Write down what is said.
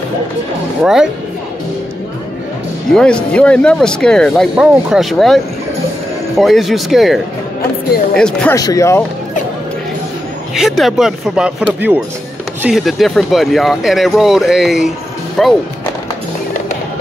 Right? You ain't never scared, like Bone Crusher, right? Or is you scared? I'm scared. Right now. It's Pressure, y'all. Hit that button for the viewers. She hit the different button, y'all, and it rolled a bow.